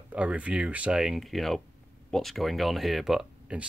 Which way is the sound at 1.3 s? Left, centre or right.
Centre.